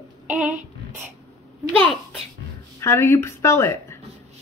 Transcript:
Et. Vet. How do you spell it?